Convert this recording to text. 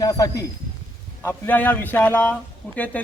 यासाठी आपल्या या विषयाला कुठेतरी.